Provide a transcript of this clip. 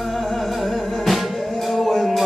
With